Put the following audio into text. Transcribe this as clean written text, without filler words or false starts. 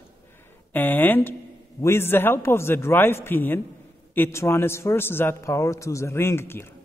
And with the help of the drive pinion, it transfers that power to the ring gear.